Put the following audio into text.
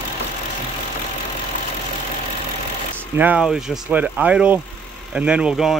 Now is just let it idle, and then we'll go